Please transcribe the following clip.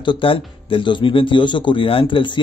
Total del 2022 ocurrirá entre el